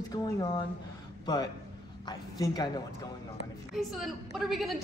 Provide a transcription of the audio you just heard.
What's going on, but I think I know what's going on. Okay, so then what are we gonna do?